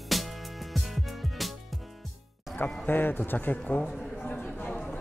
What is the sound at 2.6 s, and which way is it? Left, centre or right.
Speech, left.